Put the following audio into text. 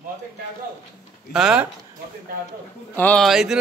হ্যাঁ, এই।